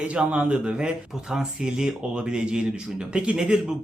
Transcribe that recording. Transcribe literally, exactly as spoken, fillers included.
Heyecanlandırdı ve potansiyeli olabileceğini düşündüm. Peki nedir bu?